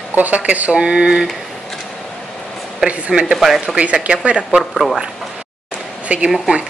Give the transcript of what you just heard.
Cosas que son precisamente para eso que dice aquí afuera, por probar. Seguimos con este.